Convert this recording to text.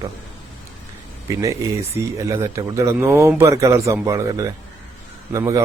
പിന്നെ AC എല്ലാ setup. ഇതാണ് നോമ്പ് ഇറക്കാനുള്ള ഒരു സംഭവമാണ് കണ്ടല്ലേ. നമുക്ക്.